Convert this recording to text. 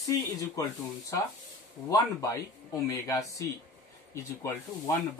C is equal to हुन्छ 1 by omega C is equal to 1।